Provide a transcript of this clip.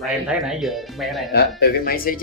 Em thấy nãy giờ mẹ này. Đó, từ cái máy sấy.